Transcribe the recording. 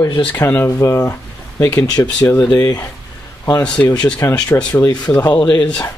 I was just kind of making chips the other day. Honestly, it was just kind of stress relief for the holidays.